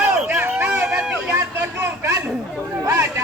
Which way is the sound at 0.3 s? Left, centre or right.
Centre.